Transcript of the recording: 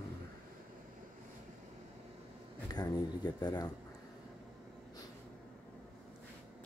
I kind of needed to get that out.